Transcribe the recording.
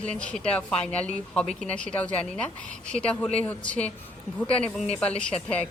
সেটা ফাইনালি হবে কিনা সেটাও জানি না। সেটা হলে হচ্ছে ভুটান এবং নেপালের সাথে।